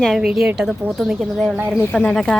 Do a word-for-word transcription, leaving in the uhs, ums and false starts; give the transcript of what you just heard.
ഞാൻ വീഡിയോ ഇട്ടത് പൂത്ത് നിൽക്കുന്നതേ ഉള്ളായിരുന്നു. ഇപ്പം നടക്ക.